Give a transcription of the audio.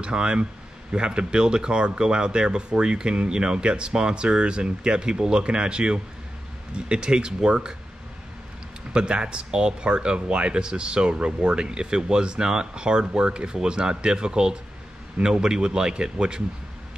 Time. You have to build a car, go out there before you can, you know, get sponsors and get people looking at you. It takes work, but that's all part of why this is so rewarding. If it was not hard work, if it was not difficult, nobody would like it, which